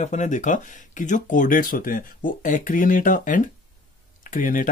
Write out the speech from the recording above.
अपन ने देखा कि जो कोडेट्स होते हैं वो एक्रिनेटा एंड क्रिएनेटा।